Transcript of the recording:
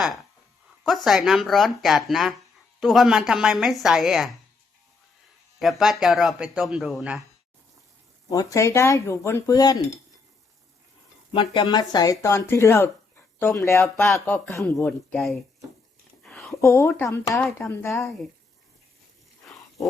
ก็ใส่น้ำร้อนจัดนะ ตัวมันทำไมไม่ใสอ่ะ เดี๋ยวป้าจะรอไปต้มดูนะ โอ้ใช้ได้อยู่เพื่อนๆ มันจะมาใสตอนที่เราต้มแล้วป้าก็กังวลใจ โอ้ทำได้ทำได้